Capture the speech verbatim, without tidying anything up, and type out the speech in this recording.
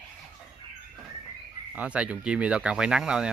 Đó, xây chuồng chim thì đâu cần phải nắng đâu anh em.